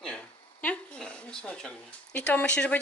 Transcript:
Nie. Nie? Nie, niech się naciągnie. I to myślisz, że będzie